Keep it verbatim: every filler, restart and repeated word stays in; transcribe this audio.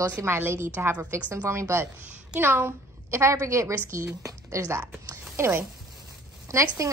Go see my lady to have her fix them for me, but you know, if I ever get risky, there's that. Anyway, next thing.